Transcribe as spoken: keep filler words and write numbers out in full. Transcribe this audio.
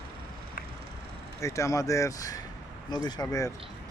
এটা আমাদের নবী সাহেবের।